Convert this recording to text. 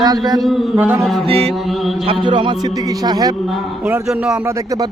আসবেন প্রধান অতিথি হাফিজুর রহমান সিদ্দিকী সাহেব, ওনার জন্য আমরা দেখতে পাচ্ছি।